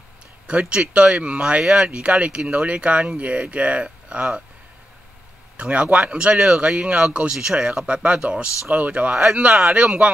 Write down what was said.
佢絕對唔係啊！而家你見到呢間嘢嘅啊同有關，咁所以呢度佢已經有告示出嚟，有個 Barbados 嗰度就話嗱，呢個唔關。